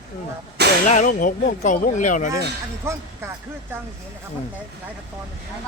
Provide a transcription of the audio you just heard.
เวลาลง6 โมง9 โมงแล้วเนาะเนี่ย อันนี้ข้องกะคือจังเห็นนะครับมันหลายหลายขั้นตอนอย่างนี้